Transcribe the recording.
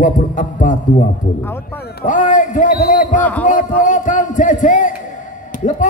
24-20. Baik, 24-20 Kang Cece. Lepas.